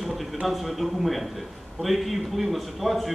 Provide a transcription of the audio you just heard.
Фінансові документи, про який вплив на ситуацію.